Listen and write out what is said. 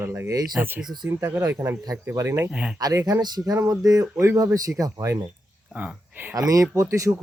লাগে, এই সব কিছু চিন্তা করে ওইখানে আমি থাকতে পারি নাই। আর এখানে শেখার মধ্যে ওইভাবে শেখা হয় নাই। আমি প্রতি শুক্র।